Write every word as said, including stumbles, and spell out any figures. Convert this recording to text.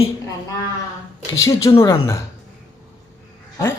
রান্না। কিসের জন্য রান্না? হ্যাঁ।